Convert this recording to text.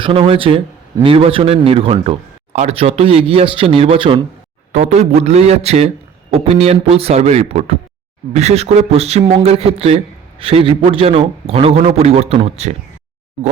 ঘোষণা হয়েছে নির্বাচনের নির্ঘণ্ট। আর যতই এগিয়ে আসছে নির্বাচন, ততই বদলে যাচ্ছে opinion pole survey report. বিশেষ করে পশ্চিমবঙ্গের ক্ষেত্রে সেই রিপোর্ট যেন ঘন ঘন পরিবর্তন হচ্ছে।